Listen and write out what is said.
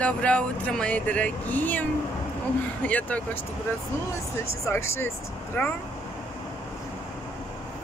Доброе утро, мои дорогие. Я только что проснулась, на часах 6 утра.